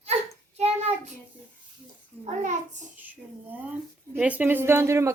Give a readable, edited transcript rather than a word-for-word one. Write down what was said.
Şöyle. Resmimizi döndürün.